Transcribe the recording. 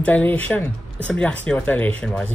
Dilation. Somebody asked me what dilation was.